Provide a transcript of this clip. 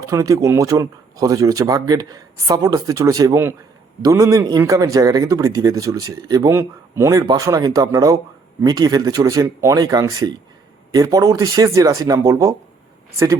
অর্থনৈতিক উন্মোচন হতে চলেছে, ভাগ্যের সাপোর্ট আসতে চলেছে এবং দৈনন্দিন ইনকামের জায়গাটা কিন্তু বৃদ্ধি পেতে চলেছে এবং মনের বাসনা কিন্তু আপনারাও মিটিয়ে ফেলতে চলেছেন অনেকাংশেই। এর পরবর্তী শেষ যে রাশির নাম বলবো সেটি।